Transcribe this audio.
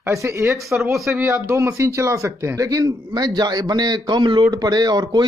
ऐसे एक सर्वो से भी आप दो मशीन चला सकते हैं, लेकिन मैं मैंने कम लोड पड़े और कोई।